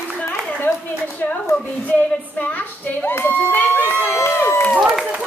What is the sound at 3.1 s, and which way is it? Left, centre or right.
Speech, left.